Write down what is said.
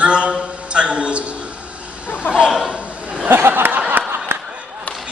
Girl, Tiger Woods was with her. All of them.